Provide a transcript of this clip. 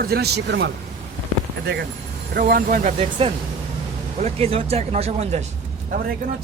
Original শিপের মাল, দেখেন এটা 1.5 দেখছেন, ওগুলো কেজি হচ্ছে 950। তারপরে এখানে।